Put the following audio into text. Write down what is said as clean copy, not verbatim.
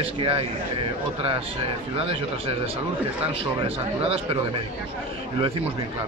Es que hay otras ciudades y otras sedes de salud que están sobresaturadas, pero de médicos. Y lo decimos bien claro.